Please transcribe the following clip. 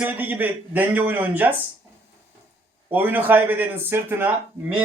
Söylediği gibi denge oyunu oynayacağız. Oyunu kaybedenin sırtına.